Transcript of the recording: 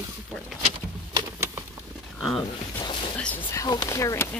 Support. That's just healthcare right now.